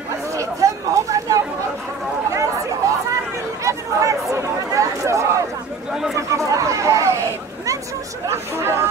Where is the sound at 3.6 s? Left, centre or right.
Right.